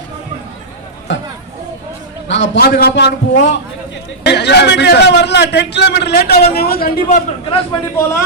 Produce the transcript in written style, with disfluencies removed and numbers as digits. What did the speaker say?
நாங்க பாதுகாப்பா அனுப்புவோம். 10 கிலோமீட்டர் எல்லாம் வரலாம். 10 கிலோமீட்டர் லேட்டா வந்தவங்க கண்டிப்பா கிராஸ் பண்ணி போலாம்.